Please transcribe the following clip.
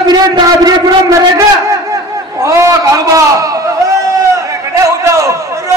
टाबरिया पूरा मरेगा। ओ कालबा। अरे कटे उठाओ।